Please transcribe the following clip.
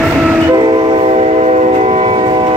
(no speech)